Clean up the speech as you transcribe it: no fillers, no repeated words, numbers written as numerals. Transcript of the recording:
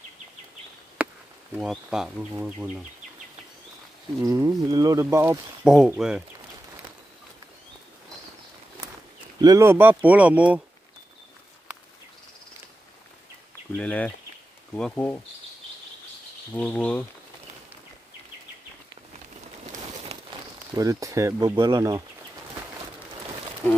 ဝါပာ်ဖိဖိဖိနီၤ, လၢလိတဘၣ်အီၣ်ပိာ်ဝဲ, လၢလိဘၣ်ပိာ်လီၤမိၢ်, ကုလဲလဲ, ကုဝဲခိၣ်, ဘိဘိ, ဝဲတထဲးဘၢဘၢလီၤနီၤ.